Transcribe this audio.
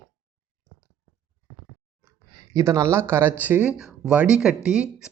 இதை நல்லா கரைச்சி வடிகட்டி.